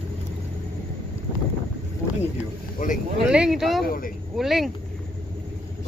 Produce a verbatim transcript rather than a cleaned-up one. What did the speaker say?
Uling iki yo. Uling. Uling itu. Uling. Uling.